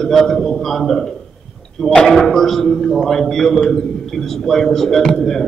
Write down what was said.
Of ethical conduct. To honor a person or ideal is to display respect for them.